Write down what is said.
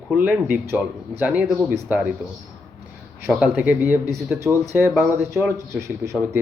খুললেন ডিপজল, জানিয়ে দেব বিস্তারিত। সকাল থেকে বিএফডিসিতে চলছে বাংলাদেশ চলচ্চিত্র শিল্পী সমিতির।